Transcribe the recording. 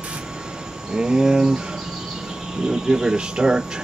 And we'll give it a start.